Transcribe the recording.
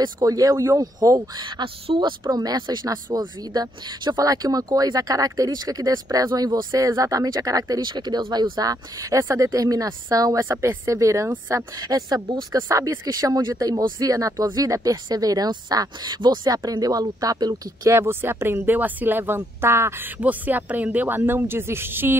Escolheu e honrou as suas promessas na sua vida. Deixa eu falar aqui uma coisa, a característica que desprezam em você é exatamente a característica que Deus vai usar. Essa determinação, essa perseverança, essa busca. Sabe isso que chamam de teimosia na tua vida? É perseverança. Você aprendeu a lutar pelo que quer, você aprendeu a se levantar, você aprendeu a não desistir.